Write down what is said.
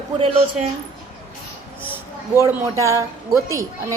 પૂરેલો છે. ગોળ મોઢા ગોતી અને.